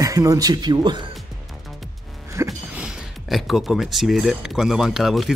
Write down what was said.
Non c'è più. Ecco come si vede quando manca la.